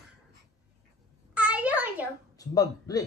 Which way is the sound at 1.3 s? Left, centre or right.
Centre.